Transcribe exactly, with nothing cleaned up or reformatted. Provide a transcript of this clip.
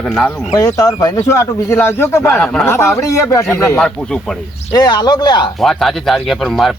ના લઉં. પછી તાર ભાઈને શું આટલું બીજી લાવજો કે પણ ના, મને પાવડી એ બેઠી છે. એમને મારે પૂછવું પડે. એ આલોક લ્યા. વાત સાચી તારી કે, પણ મારે.